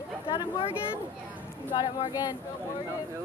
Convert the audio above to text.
Got it, Morgan? Got it, Morgan.